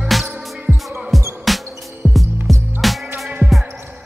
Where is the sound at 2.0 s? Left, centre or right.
Centre.